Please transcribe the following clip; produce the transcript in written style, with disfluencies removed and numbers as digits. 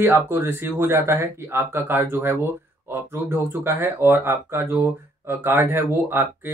आपको रिसीव हो जाता है कि आपका कार्ड जो है वो अप्रूव्ड हो चुका है और आपका जो कार्ड है वो आपके।